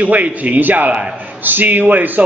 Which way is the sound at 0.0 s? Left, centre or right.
Right.